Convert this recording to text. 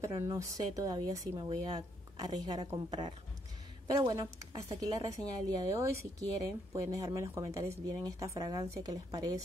Pero no sé todavía si me voy a arriesgar a comprar. Pero bueno, hasta aquí la reseña del día de hoy. Si quieren, pueden dejarme en los comentarios si tienen esta fragancia, qué les parece.